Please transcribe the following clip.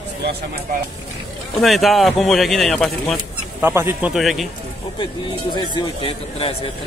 Tu acha mais barato. Ô, Ney, tá como hoje aqui, né? A partir de quanto? Tá a partir de quanto hoje aqui? Eu pedi 280, 300.